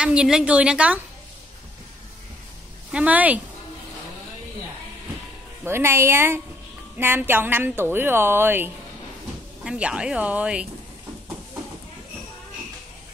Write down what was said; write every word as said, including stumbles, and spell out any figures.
Nam nhìn lên cười nè con. Nam ơi. Bữa nay á Nam tròn năm tuổi rồi. Nam giỏi rồi.